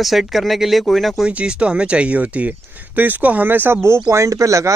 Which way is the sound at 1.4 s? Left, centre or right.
Right.